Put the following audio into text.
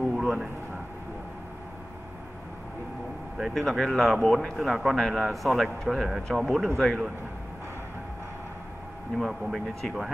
Luôn này. Đấy, tức là cái L4 ấy, tức là con này là so lệch có thể là cho 4 đường dây luôn. Nhưng mà của mình nó chỉ có.